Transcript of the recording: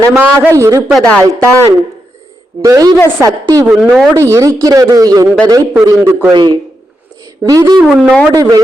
கவனமாக இருப்பதால் தான் தெய்வ சக்தி உன்னோடு இருக்கிறது என்பதை புரிந்து கொள். விதி உன்னோடு.